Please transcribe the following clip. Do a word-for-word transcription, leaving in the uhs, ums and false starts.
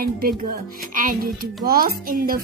And bigger, and it was in the